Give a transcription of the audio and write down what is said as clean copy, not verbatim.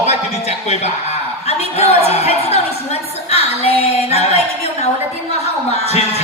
莫直直食过吧。阿明哥，我今天才知道你喜欢吃鸭嘞，难怪你没有拿我的电话号码。凊。